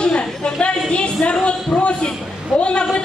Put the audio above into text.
Когда здесь народ просит, он об этом.